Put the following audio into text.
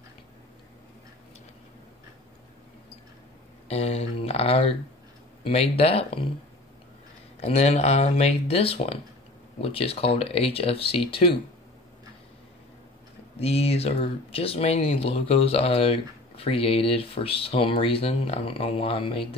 And I made that one. And then I made this one, which is called HFC2. These are just mainly logos I created for some reason. I don't know why I made